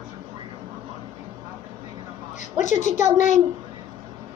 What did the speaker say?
What's your TikTok name?